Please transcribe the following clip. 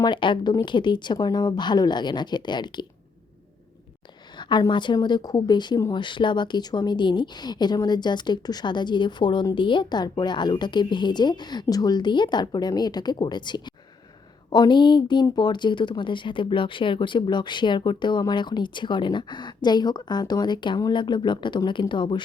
আমার একদমই খেতে ইচ্ছা করে না, আমার ভালো লাগে না খেতে আর কি। আর মাছের মধ্যে খুব বেশি মশলা বা কিছু আমি দিইনি, এটার মধ্যে জাস্ট একটু সাদা জিরে ফোড়ন দিয়ে তারপরে আলুটাকে ভেজে ঝোল দিয়ে তারপরে আমি এটাকে করেছি। অনেক দিন পর যেহেতু তোমাদের সাথে ব্লগ শেয়ার করছি, ব্লগ শেয়ার করতেও আমার এখন ইচ্ছে করে না। যাই হোক, তোমাদের কেমন লাগলো ব্লগটা তোমরা কিন্তু অবশ্যই।